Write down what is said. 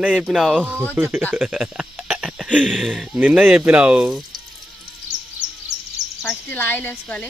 నిన్న చెప్పినావు. ఫస్ట్ ఇలా ఆయిల్ వేసుకోవాలి.